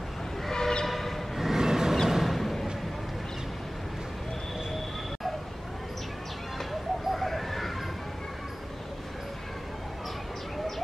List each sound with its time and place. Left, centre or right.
0.5 s train: centre
0.8 s train: centre
1.5 s vehicle: centre
2.0 s a sound: centre
2.3 s a sound: centre
6.7 s bird: centre